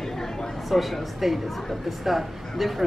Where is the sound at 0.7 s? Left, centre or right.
Centre.